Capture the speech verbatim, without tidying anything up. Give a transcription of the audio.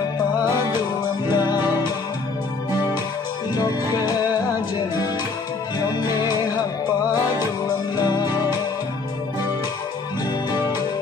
Paduam la Noke ajen nome hapaduam la.